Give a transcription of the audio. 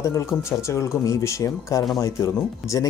വാദങ്ങൾക്കും ചർച്ചകൾക്കും ഈ വിഷയം കാരണമായി തീർന്നു.